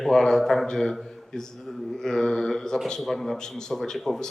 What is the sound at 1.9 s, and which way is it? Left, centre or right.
A man's voice, centre.